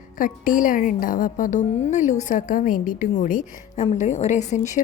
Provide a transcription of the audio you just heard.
കട്ടിയിലാണ് ഉണ്ടാവുക. അപ്പോൾ അതൊന്ന് ലൂസാക്കാൻ വേണ്ടിയിട്ടും കൂടി നമ്മൾ ഒരു എസെൻഷ്യൽ